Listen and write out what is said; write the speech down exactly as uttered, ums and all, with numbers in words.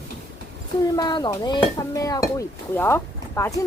칠만 원에 판매하고 있고요. 마지막.